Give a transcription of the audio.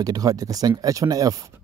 Ki dkhot jong ka seng HNYF.